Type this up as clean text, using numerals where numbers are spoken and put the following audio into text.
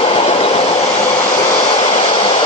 (no speech)